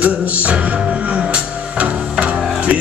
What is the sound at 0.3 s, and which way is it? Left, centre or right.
Music, right.